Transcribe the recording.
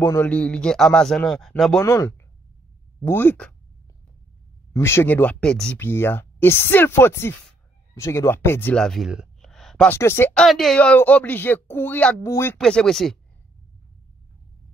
Bon non li gen Amazan nan bon non l. Bourik. Misye gen dwa pèdi pye a. E si l fotif, misye gen dwa pèdi lavi l. Paske se andeyò yo oblije kouri ak bourik prese prese.